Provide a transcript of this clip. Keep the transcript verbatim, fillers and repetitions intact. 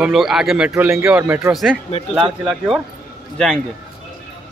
हम लोग आगे मेट्रो लेंगे और मेट्रो से मेट्रो लाल किला की ओर जाएंगे।